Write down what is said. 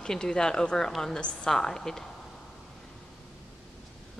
You can do that over on the side.